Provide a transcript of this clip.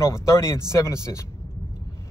Over 30 and 7 assists.